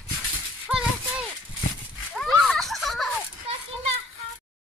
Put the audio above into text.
Prøv at se.